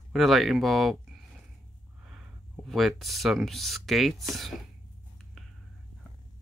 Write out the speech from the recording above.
With a lightning bolt, with some skates.